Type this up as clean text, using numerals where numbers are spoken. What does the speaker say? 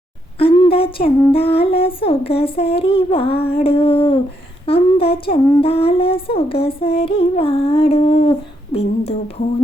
అందచందాల సొగసరివాడు, అందచందాల సొగసరివాడు, విందు.